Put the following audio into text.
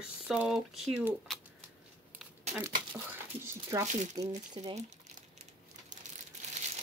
So cute. I'm just dropping things today.